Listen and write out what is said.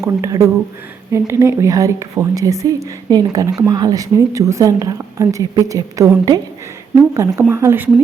అనుకుంటాడు. వెంటనే విహారికి ఫోన్ చేసి నేను కనక మహాలక్ష్మిని చూశానురా అని చెప్పి చెప్తూ ఉంటే, నువ్వు కనక మహాలక్ష్మిని